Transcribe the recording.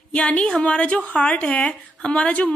यानी हमारा जो हार्ट है, हमारा जो